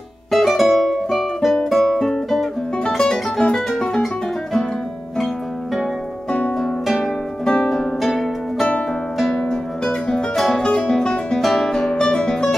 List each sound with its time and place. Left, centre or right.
0.3 s music: centre
6.6 s music: centre
7.4 s music: centre
8.0 s harp: centre
9.3 s music: centre
10.6 s music: centre
11.4 s guitar: centre